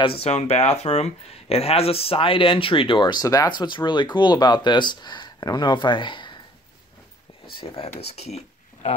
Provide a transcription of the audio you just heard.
Has its own bathroom. It has a side entry door, so that's what's really cool about this. I don't know if I... Let's see if I have this key.